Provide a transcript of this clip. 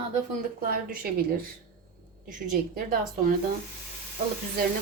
Da fındıklar düşebilir, düşecektir. Daha sonradan alıp üzerine.